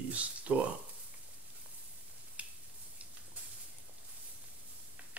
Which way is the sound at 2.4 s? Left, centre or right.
Right.